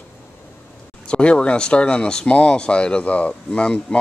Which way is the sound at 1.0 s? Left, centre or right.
Left.